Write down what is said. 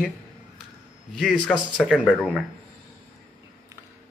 ये इसका second bedroom है।